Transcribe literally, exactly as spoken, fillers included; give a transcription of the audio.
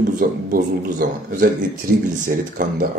Bozulduğu zaman, özellikle trigliserit kanda.